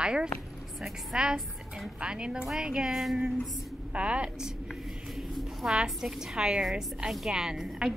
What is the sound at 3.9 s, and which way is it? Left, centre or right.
Speech, centre.